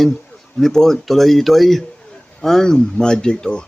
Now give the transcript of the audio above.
Ano po, tuloy ito ay ang magic to.